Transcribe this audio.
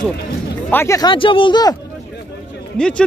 Aka qancha bo'ldi? Necha?